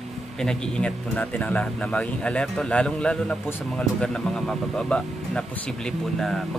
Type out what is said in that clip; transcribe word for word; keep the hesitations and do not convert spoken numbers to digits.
Pinag-iingat po natin ang lahat na maging alerto, lalong-lalo na po sa mga lugar na mga mabababa na posible po na